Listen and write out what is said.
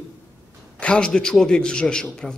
Każdy człowiek zgrzeszył, prawda?